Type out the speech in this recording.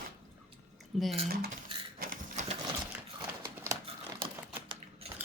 네.